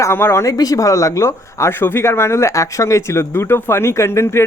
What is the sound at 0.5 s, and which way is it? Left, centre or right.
Speech, left.